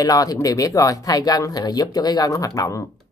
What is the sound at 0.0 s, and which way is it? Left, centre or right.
Speech, left.